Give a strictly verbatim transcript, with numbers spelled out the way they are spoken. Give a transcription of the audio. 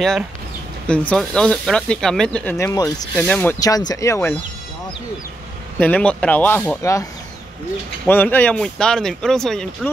Entonces prácticamente tenemos, tenemos chance ahí, abuelo. Ah, sí. Tenemos trabajo acá. Sí. Bueno, ahorita ya muy tarde, incluso, incluso.